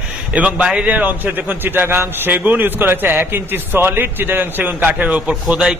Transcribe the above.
এবং বাইরের অংশে দেখুন চিটাগাং সেগুন ইউজ করা হয়েছে, 1 ইঞ্চি সলিড চিটাগাং সেগুন কাঠের উপর খোদাই।